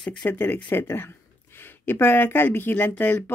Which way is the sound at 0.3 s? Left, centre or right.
Left.